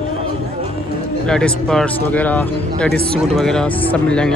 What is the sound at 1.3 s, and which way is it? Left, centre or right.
Speech, centre.